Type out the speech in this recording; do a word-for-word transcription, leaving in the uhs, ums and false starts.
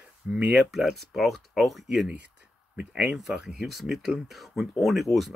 Mehr Platz braucht auch ihr nicht. Mit einfachen Hilfsmitteln und ohne großen